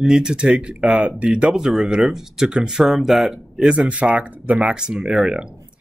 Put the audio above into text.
Need to take the double derivative to confirm that is in fact the maximum area.